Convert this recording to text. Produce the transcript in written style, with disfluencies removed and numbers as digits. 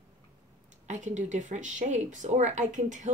I can do different shapes, or I can tilt.